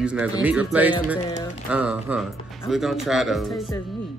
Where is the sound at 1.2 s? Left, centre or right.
Left.